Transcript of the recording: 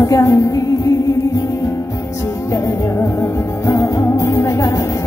간디 시달려 내가.